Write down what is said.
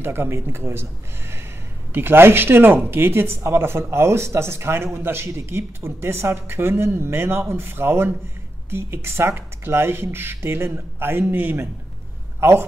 Der Gametengröße. Die Gleichstellung geht jetzt aber davon aus, dass es keine Unterschiede gibt und deshalb können Männer und Frauen die exakt gleichen Stellen einnehmen. Auch